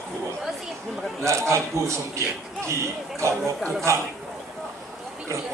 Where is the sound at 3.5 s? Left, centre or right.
Centre.